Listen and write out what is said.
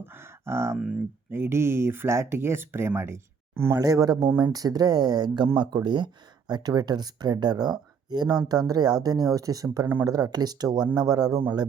ಇಡೀ ಫ್ಲ್ಯಾಟಿಗೆ ಸ್ಪ್ರೇ ಮಾಡಿ. ಮಳೆ ಬರೋ ಮೂಮೆಂಟ್ಸ್ ಇದ್ದರೆ ಗಮ್ ಹಾಕ್ಕೊಡಿ, ಆ್ಯಕ್ಟಿವೇಟರ್ ಸ್ಪ್ರೆಡ್ಡರು. ಏನು ಅಂತಂದರೆ ಯಾವುದೇ ನೀವು ಔಷಧಿ ಸಿಂಪರಣೆ ಮಾಡಿದ್ರೆ ಅಟ್ಲೀಸ್ಟ್ 1 ಅವರಾದ್ರು ಮಳೆ.